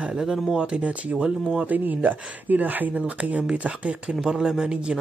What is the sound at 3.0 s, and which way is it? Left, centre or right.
Speech, right.